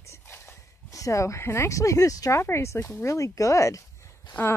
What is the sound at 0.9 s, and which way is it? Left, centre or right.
Speech, left.